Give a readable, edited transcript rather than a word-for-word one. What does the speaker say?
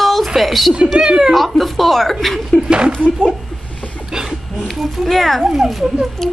Goldfish off the floor. Yeah.